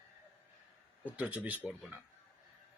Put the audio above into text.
Uttar 24 Pargana.